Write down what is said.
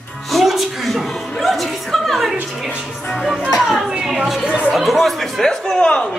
Ручки! Ручки, сховали ручки. Сховали. А дорослі все сховали.